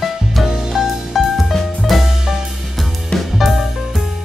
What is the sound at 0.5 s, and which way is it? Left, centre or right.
Music, centre.